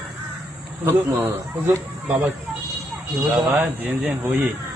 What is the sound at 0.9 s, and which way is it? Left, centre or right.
Speech, right.